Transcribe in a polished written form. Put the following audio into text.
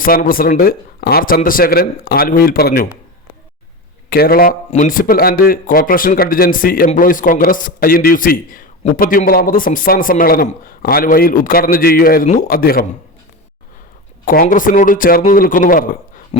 സംസ്ഥാന president R Chandrasekharan ആലുവയിൽ പറഞ്ഞു. Kerala Municipal and Corporation Contingency Employees Congress INTUC 39-ാമത് സംസ്ഥാന സമ്മേളനം ആലുവയിൽ ഉദ്ഘാടനം ചെയ്യുകയായിരുന്നു അദ്ദേഹം. കോൺഗ്രസിനോട് ചേർന്ന് നിൽക്കുന്നവർ.